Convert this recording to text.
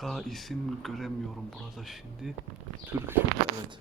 İsim göremiyorum burada şimdi. Türk, evet.